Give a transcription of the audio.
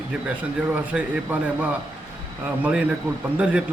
જે પેસેન્જરો હશે એ પણ એમાં મળીને કુલ 15 જેટલા.